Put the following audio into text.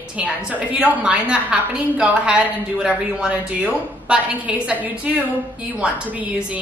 tan. So if you don't mind that happening, go ahead and do whatever you want to do. But in case that you do, you want to be using